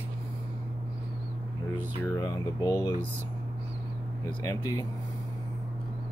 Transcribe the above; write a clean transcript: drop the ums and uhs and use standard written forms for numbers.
There's your the bowl is empty.